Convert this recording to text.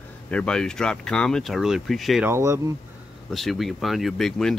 Everybody who's dropped comments, I really appreciate all of them. Let's see if we can find you a big win.